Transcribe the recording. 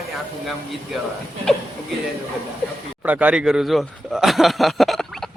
આખું ગામ ગીત ગાવા ઉગી જાય બધા. આપણા કારીગરો જો.